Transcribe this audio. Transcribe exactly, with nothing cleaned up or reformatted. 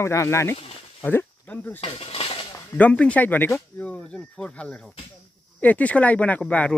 लाने? हजुर, dumping site. Dumping site भनेको यो जुन फोहोर फाल्ने ठाउँ। ए, त्यसको लागि बनाएको बा रोड।